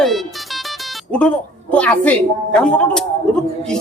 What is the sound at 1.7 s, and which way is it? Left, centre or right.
A man's voice, centre.